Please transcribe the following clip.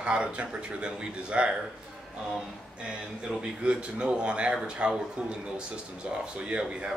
Hotter temperature than we desire, and it'll be good to know on average how we're cooling those systems off. So yeah, we have